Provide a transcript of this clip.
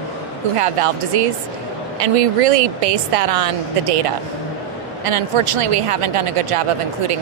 who have valve disease. And we really base that on the data. And unfortunately, we haven't done a good job of including